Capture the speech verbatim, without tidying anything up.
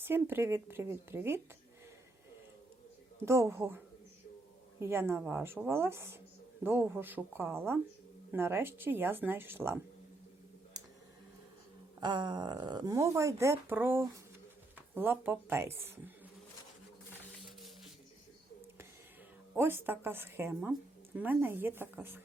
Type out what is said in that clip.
Всім привіт-привіт-привіт! Довго я наважувалась, довго шукала, нарешті я знайшла. Мова йде про лапопейсу. Ось така схема. У мене є така схема.